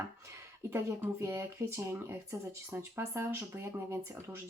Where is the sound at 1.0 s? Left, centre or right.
Right.